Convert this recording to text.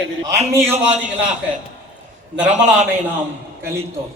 ஆன்மீகவாதிகளாக இந்த ரமலானை நாம் கழித்தோம்.